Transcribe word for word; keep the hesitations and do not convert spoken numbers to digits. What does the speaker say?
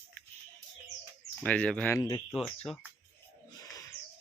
এই যে ভ্যান দেখতে পাচ্ছ।